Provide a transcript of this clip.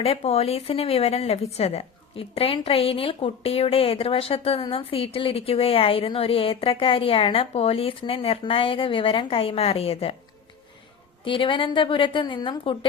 പോലീസിന് വിവരം ലഭിച്ചത്. ഇത്രയും ട്രെയിനിൽ കുട്ടിയുടെ എതിർവശത്തു നിന്നും സീറ്റിലിരിക്കുകയായിരുന്ന ഒരു യാത്രക്കാരിയാണ് പോലീസിന് നിർണായക വിവരം കൈമാറിയത്. തിരുവനന്തപുരത്ത് നിന്നും കുട്ടി.